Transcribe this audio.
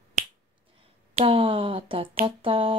Ta ta ta ta.